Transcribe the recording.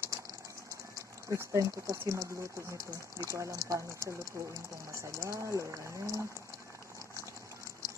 First time ko kasi magluto nito. Hindi ko alam paano siya lutuin, kung matagal o ano.